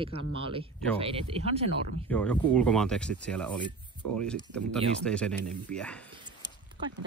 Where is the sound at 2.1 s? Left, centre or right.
Centre.